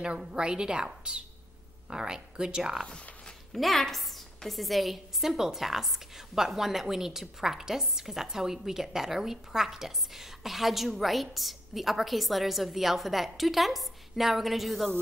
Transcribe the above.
Gonna write it out. All right, good job. Next, this is a simple task, but one that we need to practice because that's how we get better. We practice. I had you write the uppercase letters of the alphabet 2 times. Now we're gonna do the